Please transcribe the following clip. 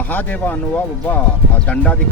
ಮಹಾದೇವ ಅನ್ನುವ ಒಬ್ಬ ದಂಡಾಧಿಕಾರಿ.